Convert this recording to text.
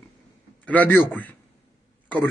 Radio kui.